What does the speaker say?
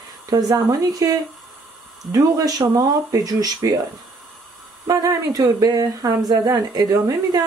تا زمانی که دوغ شما به جوش بیاد. من همینطور به هم زدن ادامه می‌دم.